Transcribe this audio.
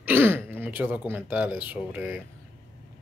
Muchos documentales sobre.